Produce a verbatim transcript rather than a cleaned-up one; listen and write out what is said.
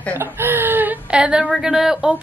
And then we're gonna open.